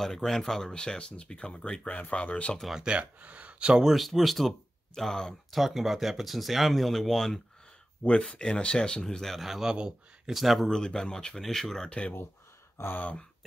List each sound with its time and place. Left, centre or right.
0.0 s speech: centre; by 2.5 s left
2.7 s speech: centre
3.8 s speech: centre
5.5 s speech: centre
8.0 s speech: left
9.2 s speech: centre
10.7 s speech: centre
12.9 s speech: left